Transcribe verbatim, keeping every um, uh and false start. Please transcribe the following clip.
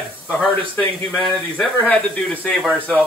The hardest thing humanity's ever had to do to save ourselves.